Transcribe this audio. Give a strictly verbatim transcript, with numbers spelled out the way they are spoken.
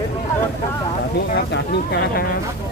สาธุครับสาธุครับ